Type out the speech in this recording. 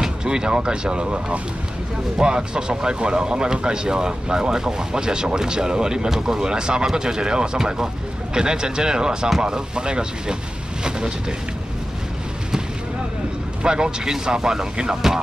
注意听我介绍落啊吼。我速速解决了，我莫阁介绍啊。来，我来讲啊，我一个俗予恁食落啊，你毋免阁顾虑。来，300阁招一个好啊，300块，简单简简的好啊，300落，我那个收掉，那个一块。莫讲一斤300，2斤600。